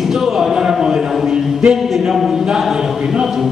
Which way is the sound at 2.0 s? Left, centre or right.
Centre.